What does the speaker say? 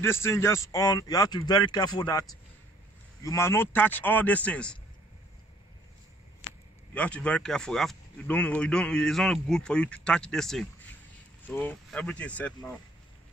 This thing just on, you have to be very careful that you must not touch all these things. You have to be very careful. It's not good for you to touch this thing. So everything is set now.